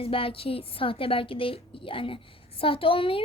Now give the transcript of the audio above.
Belki sahte, belki de yani sahte olmayabilir.